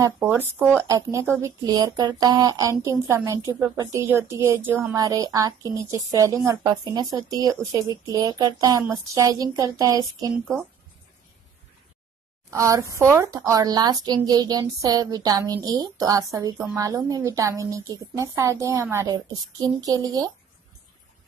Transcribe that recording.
Pores को, acne को भी क्लियर करता है। Anti inflammatory properties होती है, जो हमारे आँख के नीचे स्वेलिंग और पफीनेस होती है उसे भी क्लियर करता है, मॉइस्चराइजिंग करता है स्किन को। और फोर्थ और लास्ट इंग्रेडिएंट्स है विटामिन ई। तो आप सभी को मालूम है विटामिन ई के कितने फायदे हैं हमारे स्किन के लिए।